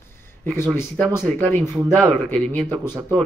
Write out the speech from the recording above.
Es que solicitamos se declare infundado el requerimiento acusatorio.